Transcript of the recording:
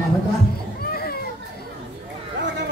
Baiklah.